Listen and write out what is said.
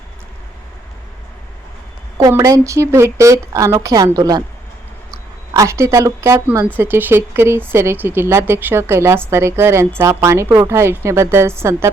कोंबड्यांची भेट देत अनोखे आंदोलन. आष्टी तालुक्यात मनसेचे शेतकरी सेनेचे जिल्हाध्यक्ष कैलास दरेकर यांचा पाणीपुरवठा योजनेबद्दल संतप्त.